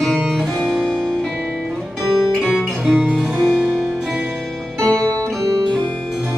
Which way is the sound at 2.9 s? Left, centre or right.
Centre.